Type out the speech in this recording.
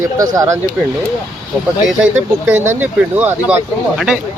చెప్తా సార్ అని చెప్పిండు. ఒక కేసు అయితే బుక్ అయిందని చెప్పిండు. అది మాత్రం అంటే.